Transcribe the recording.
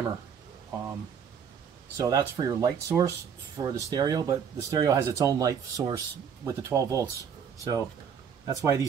So that's for your light source for the stereo, but the stereo has its own light source with the 12 volts. So that's why these